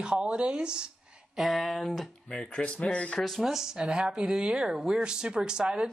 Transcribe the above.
Holidays and Merry Christmas. Merry Christmas and a Happy New Year. We're super excited.